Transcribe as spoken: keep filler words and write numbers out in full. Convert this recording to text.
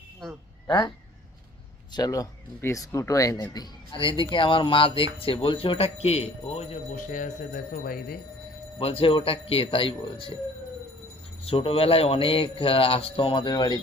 হ্যাঁ, চলো বিস্কুটও এনে দিই। আর এদিকে আমার মা দেখছে, বলছে ওটা কে? ও যে বসে আছে দেখো বাইরে, বলছে ওটা কে, তাই বলছে। ছোটবেলায় অনেক আসতো আমাদের বাড়িতে।